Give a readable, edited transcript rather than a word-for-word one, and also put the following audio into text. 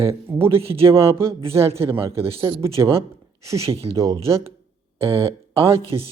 Buradaki cevabı düzeltelim arkadaşlar. Bu cevap şu şekilde olacak. A kesim.